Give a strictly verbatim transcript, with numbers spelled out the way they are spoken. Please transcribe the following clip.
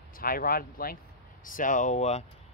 Tie rod length. So uh,